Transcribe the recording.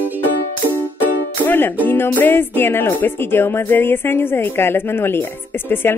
Hola, mi nombre es Diana López y llevo más de 10 años dedicada a las manualidades, especialmente.